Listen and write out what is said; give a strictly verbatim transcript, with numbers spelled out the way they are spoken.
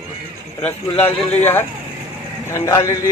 रसगुल्ला ले लिया है, ठंडा ले लिया।